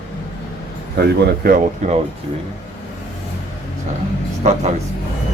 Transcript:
자, 이번에 배합 어떻게 나올지. 자, 스타트 하겠습니다.